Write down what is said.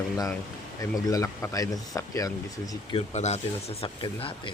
Ay magla-lock pa tayo ng sasakyan, secure pa natin ang sasakyan natin.